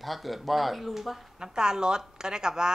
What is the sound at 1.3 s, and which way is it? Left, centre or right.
A woman's voice, right.